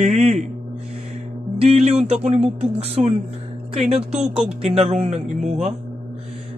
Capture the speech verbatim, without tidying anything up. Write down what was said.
Dili unta ko nimo pugson kay nagtuo ka og tinarong ng imuha.